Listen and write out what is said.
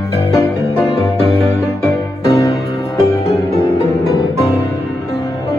(no speech)